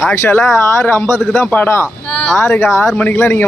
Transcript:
ஆக்சுவலாக 6:50க்கு தான் படம். 6 மணிக்கெல்லாம் நீங்கள்.